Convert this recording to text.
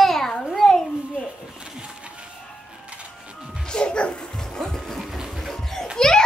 Yeah, rainbow. Yeah.